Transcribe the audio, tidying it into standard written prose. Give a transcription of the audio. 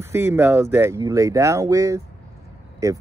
Females that you lay down with, if